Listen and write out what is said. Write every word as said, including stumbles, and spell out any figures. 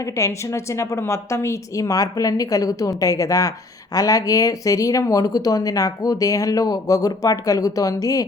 Tension వచ్చినప్పుడు మొత్తం ఈ ఈ మార్పులన్నీ కలుగుతూ ఉంటాయి కదా. అలాగే శరీరం వణుకుతోంది, నాకు దేహంలో గగుర్పాటు కలుగుతోంది.